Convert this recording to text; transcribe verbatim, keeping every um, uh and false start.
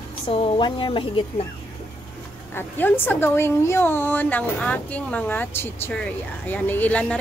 So, one year mahigit na. At yun sa gawing yun, ang aking mga chichirya. Ayan, ilan na.